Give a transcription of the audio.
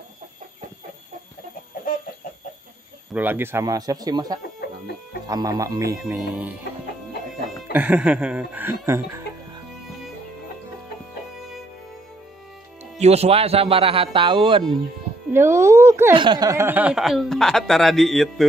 Ngobrol lagi sama siapa sih, Mas? Sama Mak Mih nih. Yuswa sabaraha tahun? Lu tara dihitung. Tara dihitung.